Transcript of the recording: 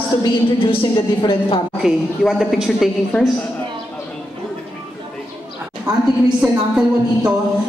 To be introducing the different family. Okay, you want the picture taking first? Auntie Christian, Uncle Juanito.